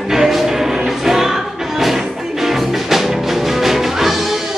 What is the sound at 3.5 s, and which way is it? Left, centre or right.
Music, centre.